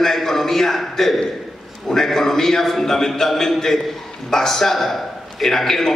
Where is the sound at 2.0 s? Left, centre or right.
Centre.